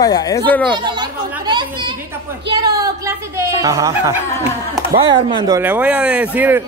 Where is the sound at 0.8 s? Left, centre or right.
Centre.